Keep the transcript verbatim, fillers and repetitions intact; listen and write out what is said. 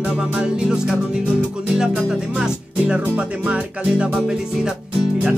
Andaba mal, ni los carros, ni los lujos, ni la plata de más, ni la ropa de marca le daba felicidad. Era